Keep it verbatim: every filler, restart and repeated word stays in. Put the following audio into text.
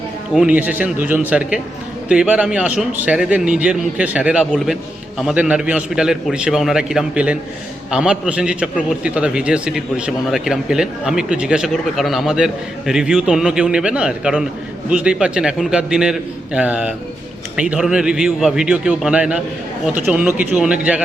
ও নিয়ে এসেছেন দুজন স্যারকে। তো এবার আমি আসুন, স্যারেদের নিজের মুখে স্যারেরা বলবেন আমাদের নার্ভি হসপিটালের পরিষেবা ওনারা কিরাম পেলেন, আমার প্রসেনজিৎ চক্রবর্তী তথা ভিজেএস সিটির পরিষেবা ওনারা কিরাম পেলেন, আমি একটু জিজ্ঞাসা করবো। কারণ আমাদের রিভিউ তো অন্য কেউ নেবে না, কারণ বুঝতেই পারছেন এখনকার দিনের আহ, এই ধরনের রিভিউ বা ভিডিও কেউ বানায় না, অথচ অন্য কিছু অনেক জায়গা।